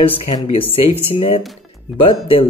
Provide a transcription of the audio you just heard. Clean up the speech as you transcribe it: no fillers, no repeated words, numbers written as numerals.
Can be a safety net, but they